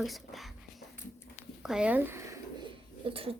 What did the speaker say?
하겠습니다. 과연 두.